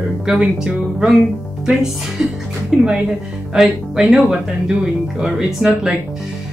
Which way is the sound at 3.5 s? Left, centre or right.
Centre.